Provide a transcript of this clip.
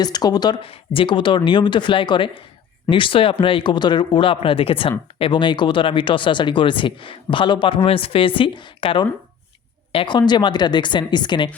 Best কবুতর, যে কবুতর নিয়মিত ফ্লাই করে। নিশ্চয়ই আপনারা এই কবুতরের উড়া আপনারা দেখেছেন এবং এই কবুতর আমি টস চাচাড়ি করেছি, ভালো পারফরমেন্স পেয়েছি। কারণ এখন যে মাদিটা দেখছেন স্ক্রিনে,